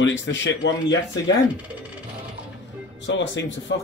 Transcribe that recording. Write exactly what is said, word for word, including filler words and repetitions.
But it's the shit one yet again. So I seem to fuck.